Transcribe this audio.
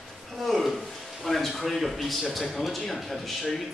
Hello, my name's Craig of BCF Technology. I'm here to show you